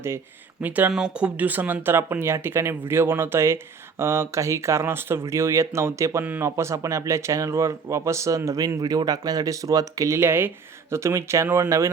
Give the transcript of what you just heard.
मित्रांनो, खूप दिवसानंतर आपण या ठिकाणी व्हिडिओ बनवत आहे. काही कारणास्तव व्हिडिओ येत नव्हते, पण वापस आपण आपल्या चॅनलवर वापस नवीन व्हिडिओ टाकण्यासाठी सुरुवात केलेली आहे. जर तुम्ही चॅनलवर नवीन